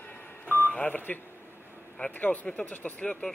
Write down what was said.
Ай, върти. Ай, така усмихната, щастлива, точно.